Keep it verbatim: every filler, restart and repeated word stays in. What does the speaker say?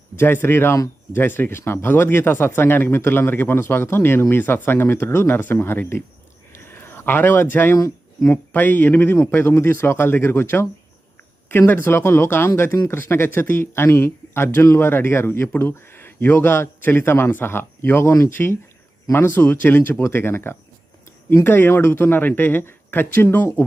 జై శ్రీరామ్, జై శ్రీకృష్ణ. భగవద్గీత సత్సంగానికి మిత్రులందరికీ పునఃస్వాగతం. నేను మీ సత్సంగ మిత్రుడు నరసింహారెడ్డి. ఆరవ అధ్యాయం ముప్పై ఎనిమిది ముప్పై తొమ్మిది శ్లోకాల దగ్గరికి వచ్చాం. కిందటి శ్లోకంలో కాం గతిం కృష్ణ గచ్చతి అని అర్జునుల వారు అడిగారు. ఎప్పుడు? యోగా చలిత మానస, యోగం నుంచి మనసు చెలించిపోతే గనక. ఇంకా ఏమడుగుతున్నారంటే కచ్చిన్నో.